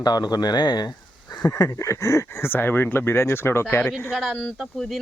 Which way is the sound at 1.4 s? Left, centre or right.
Left.